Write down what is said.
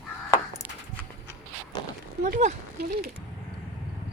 ഇങ്ങോട്ട് വാ, ഇങ്ങോട്ട്.